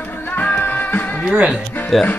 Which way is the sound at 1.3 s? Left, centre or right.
Centre.